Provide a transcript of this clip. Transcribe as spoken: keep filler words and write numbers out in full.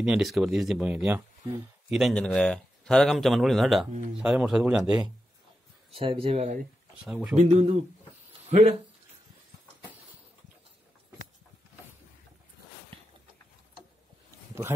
Discover दी पई दियां। एह्दा इंजन कराया, सारा कम्म चमन कोल होंदा साढ़ा, सारे मोटरसाइकल कोल जांदे हे। शायद पीछे वाला सब कुछ। बिंदु बिंदु होड़ा।